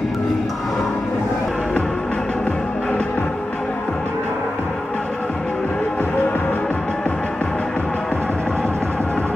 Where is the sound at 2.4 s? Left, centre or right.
Left.